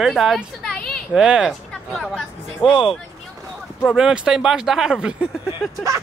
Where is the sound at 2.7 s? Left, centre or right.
Centre.